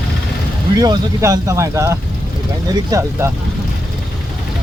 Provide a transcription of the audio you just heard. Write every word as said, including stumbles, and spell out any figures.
Video असो किती हलता माहिता, रिक्षा हलता.